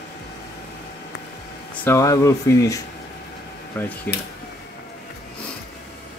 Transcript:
So I will finish right here.